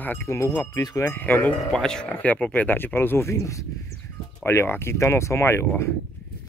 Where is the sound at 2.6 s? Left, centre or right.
Left.